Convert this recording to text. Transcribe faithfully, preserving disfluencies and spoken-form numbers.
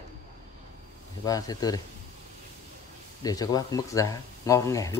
Ba Center đây, để cho các bác mức giá ngon nghẻ luôn.